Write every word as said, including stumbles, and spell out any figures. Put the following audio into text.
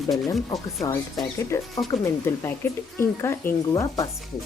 బెల్లం, ఒక salt packet, ఒక మెంతుల ప్యాకెట్, ఇంకా ఇంగువ, పసుపు.